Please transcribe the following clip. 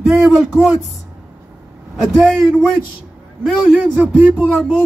Day of Al-Quds, a day in which millions of people are mobilized.